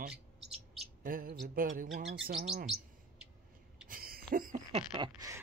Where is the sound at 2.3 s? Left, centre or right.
Right.